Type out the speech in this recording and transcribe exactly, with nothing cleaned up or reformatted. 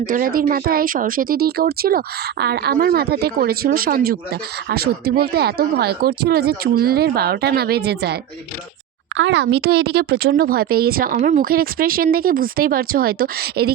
অন্তরাদির মাথায় সরস্বতী দি করছিল আর আমার মাথাতে করেছিল সংযুক্তা। আর সত্যি বলতে এত ভয় করছিল যে চুলের বারোটা না বেজে যায়। আর আমি তো এদিকে প্রচণ্ড ভয় পেয়ে গেছিলাম, আমার মুখের এক্সপ্রেশন দেখে বুঝতেই পারছো হয়তো। এদিকে।